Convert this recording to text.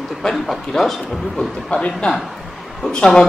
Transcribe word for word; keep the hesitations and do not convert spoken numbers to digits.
পারি, বাকিরাও সেভাবে বলতে পারেন না, খুব স্বাভাবিক।